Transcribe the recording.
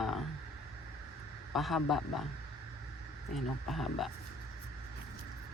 Pahaba ba? Ayan o, pahaba.